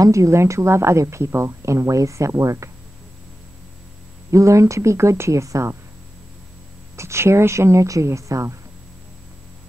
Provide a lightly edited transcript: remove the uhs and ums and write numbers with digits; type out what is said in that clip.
And you learn to love other people in ways that work. You learn to be good to yourself, to cherish and nurture yourself.